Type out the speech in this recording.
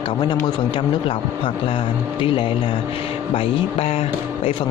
Cộng với 50% nước lọc, hoặc là tỷ lệ là 7 3 7 phần.